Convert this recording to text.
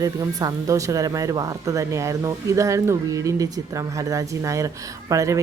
വളരെയധികം സന്തോഷകരമായ ഒരു വാർത്ത തന്നെയായിരുന്നു. ഇതായിരുന്നു വീടിന്റെ ചിത്രം. ഹരിത ജി നായർ വളരെ.